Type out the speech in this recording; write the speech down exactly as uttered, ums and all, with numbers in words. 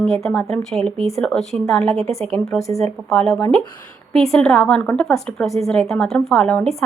అయితే మాత్రం చేయాలి. పీసులు వచ్చిన దానిలాగైతే second procedure follow అవ్వండి. పీసులు రావు అనుకుంటే ఫస్ట్ ప్రొసీజర్ అయితే మాత్రం ఫాలో అవ్వండి.